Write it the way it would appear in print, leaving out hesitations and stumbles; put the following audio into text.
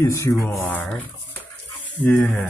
Yes, you are. Yeah.